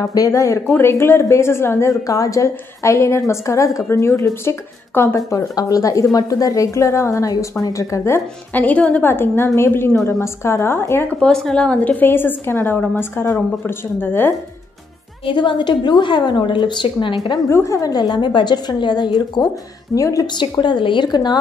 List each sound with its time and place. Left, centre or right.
0.0 s a woman's voice: left
0.7 s a woman's voice: left
5.6 s a woman's voice: left
8.5 s a woman's voice: centre
9.0 s a woman's voice: left
11.1 s a woman's voice: centre; by 14.3 s left
15.2 s a woman's voice: left
17.5 s a woman's voice: left
19.4 s a woman's voice: left
20.3 s a woman's voice: left